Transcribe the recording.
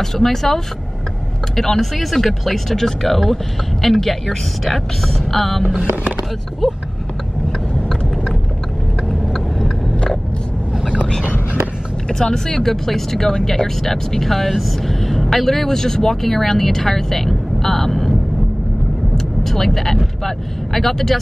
With myself. It honestly is a good place to just go and get your steps. Because, ooh, oh my gosh. It's honestly a good place to go and get your steps because I literally was just walking around the entire thing to like the end. But I got the